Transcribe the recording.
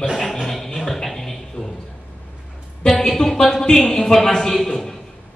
Berkat nenek ini, berkat nenek itu. Dan itu penting informasi itu.